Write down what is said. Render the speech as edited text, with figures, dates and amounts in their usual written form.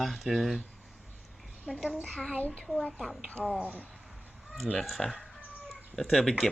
เธอ มันต้องทาให้ทั่วเต่าทอง เหรอคะ แล้วเธอไปเก็บ